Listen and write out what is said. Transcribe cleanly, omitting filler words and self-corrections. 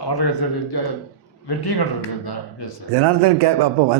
அவருக்கு வெற்றியும் கண்டிருக்கு இந்த கேஸ். ஜனார்த்தன் அப்போ.